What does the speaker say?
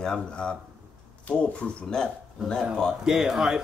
I'm foolproof from that part. Yeah, all right.